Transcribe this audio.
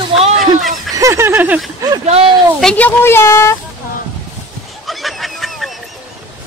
Walk! Let's go! Thank you, Kuya!